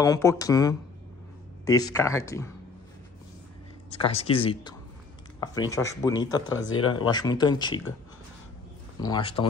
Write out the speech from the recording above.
Um pouquinho desse carro aqui. Esse carro esquisito. A frente eu acho bonita, a traseira eu acho muito antiga. Não acho tão